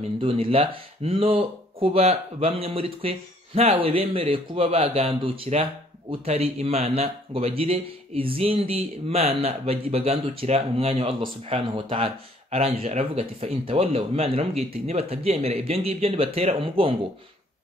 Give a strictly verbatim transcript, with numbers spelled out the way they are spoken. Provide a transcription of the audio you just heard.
Min dunillah, no kuba bamwe muri twe ntawe bemerewe kuba bagandukira utari Imana, ngo bagire izindi mana bagandukira mu mwanya wa Allah subhanahu wa ta'ala. Arangije aravuga ati: fa in tawallaw, Imana iramubwira iti: nibatabyemera ibyo ngibyo, nibatera umugongo.